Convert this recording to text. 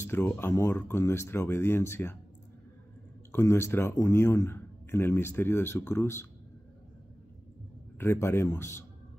Nuestro amor, con nuestra obediencia, con nuestra unión en el misterio de su cruz, reparemos.